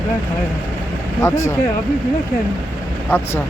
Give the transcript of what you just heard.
আচ্ছা। আপনি দেখেন। আচ্ছা।